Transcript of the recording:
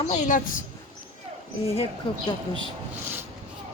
Ama ilaç hep kıplatmış.